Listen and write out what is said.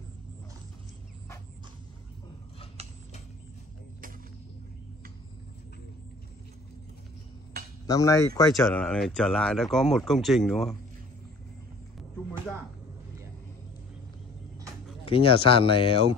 Năm nay quay trở lại đã có một công trình đúng không? Trung mới ra. Cái nhà sàn này ông.